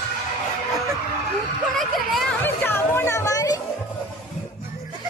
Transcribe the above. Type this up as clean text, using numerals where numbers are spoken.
করেছে রে, আমি যাবো না ভাই।